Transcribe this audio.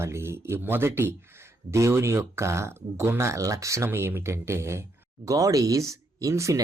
ఈ మొదటి దేవుని యొక్క గుణ లక్షణం ఏమిటంటే, God is infinite.